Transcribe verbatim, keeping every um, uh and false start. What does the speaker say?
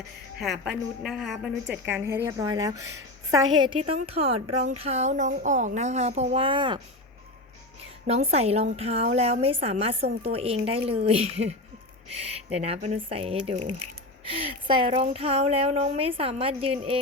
หาป้านุชนะคะป้านุชจัดการให้เรียบร้อยแล้ว สาเหตุที่ต้องถอดรองเท้าน้องออกนะคะ เพราะว่า น้องใส่รองเท้าแล้วไม่สามารถทรงตัวเองได้เลย เดี๋ยวนะป้านุชใส่ให้ดู ใส่รองเท้าแล้วน้องไม่สามารถยืนเอง